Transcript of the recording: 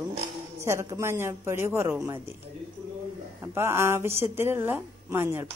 ചിലർക്ക് മഞ്ഞൾപ്പൊടി കുറവ് മതി. അപ്പോൾ ആവശ്യത്തിനുള്ള മഞ്ഞൾപ്പൊടി.